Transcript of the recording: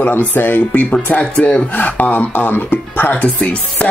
What I'm saying. Be protective, practice safe sex.